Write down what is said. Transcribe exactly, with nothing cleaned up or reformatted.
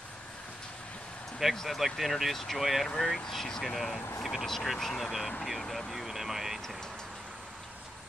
Next, I'd like to introduce Joy Atterbury. She's going to give a description of the P O W and M I A table.